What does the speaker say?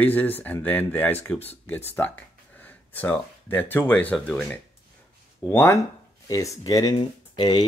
Freezes and then the ice cubes get stuck. So there are two ways of doing it. One is getting a